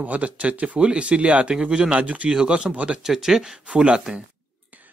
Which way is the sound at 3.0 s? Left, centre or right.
Centre.